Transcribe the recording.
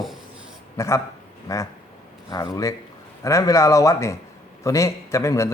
นะครับนะ รูเล็กอันนั้นเวลาเราวัดนี่ตัวนี้จะไม่เหมือน